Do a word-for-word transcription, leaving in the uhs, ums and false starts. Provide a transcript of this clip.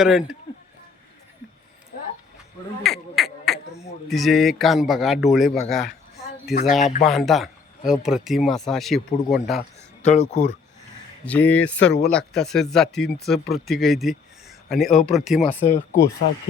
Current. तिचे कान बघा, डोळे बघा, तिचा बांधा अप्रतिम असा शेपूट गोंडा तळखूर, जे सर्व लागतं असं जातींचं प्रतीक आहे ते आणि अप्रतिम असं कोसा.